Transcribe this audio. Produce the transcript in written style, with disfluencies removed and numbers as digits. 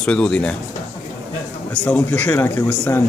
Consuetudine. È stato un piacere anche quest'anno.